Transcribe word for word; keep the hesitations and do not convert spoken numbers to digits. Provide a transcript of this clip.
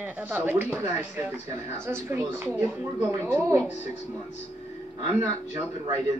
So About the what do you guys think is going to happen? So that's pretty cool. Because if we're going to Oh. wait six months, I'm not jumping right in.